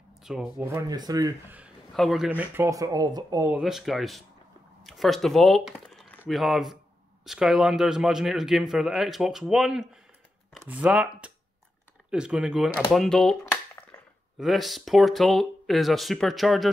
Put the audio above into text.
So we'll run you through how we're going to make profit of all of this, guys. First of all, we have Skylanders Imaginators game for the Xbox One. That is going to go in a bundle. This Portal is a supercharger.